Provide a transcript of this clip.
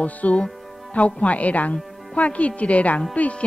事，偷看的人看见一个人对。